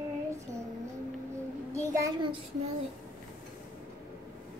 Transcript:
Do you guys want to smell it?